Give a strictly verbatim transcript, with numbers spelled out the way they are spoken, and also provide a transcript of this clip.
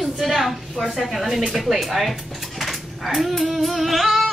Sit down for a second. Let me make your plate, all right? All right.